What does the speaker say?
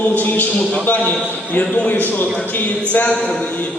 Чи іншому питанні. Я думаю, що такий центр і